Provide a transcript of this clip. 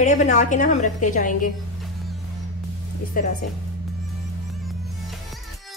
पेड़े बना के ना हम रखते जाएंगे इस तरह से।